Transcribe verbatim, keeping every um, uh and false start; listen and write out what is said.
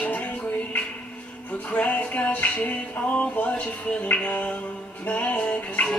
Angry. Regret got shit on what you're feeling now. Mad 'cause